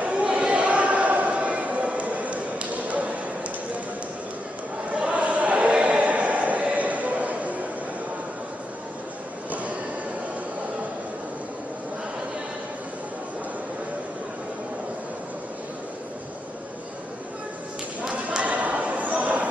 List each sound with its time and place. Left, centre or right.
0.0 s basketball bounce: right
4.9 s a sound: right
18.4 s basketball bounce: right